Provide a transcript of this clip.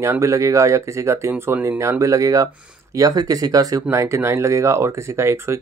लगेगा या किसी का 399 लगेगा या फिर किसी का सिर्फ 99 लगेगा और किसी का 100।